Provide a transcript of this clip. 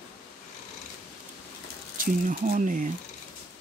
जिन्होंने।